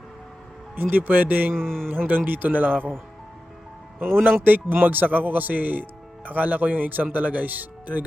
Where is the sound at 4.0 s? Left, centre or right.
Right.